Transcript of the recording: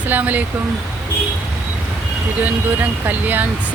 അസ്സലാമു അലൈക്കും. തിരുവനന്തപുരം കല്യാൺ.